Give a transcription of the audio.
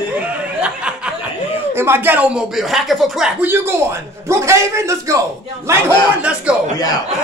In my ghetto mobile, hacking for crack. Where you going? Brookhaven? Let's go. Langhorne? Let's go. We out.